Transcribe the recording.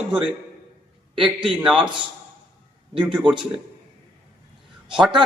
ধরে একটি nurse duty করছিলেন। হঠাৎ।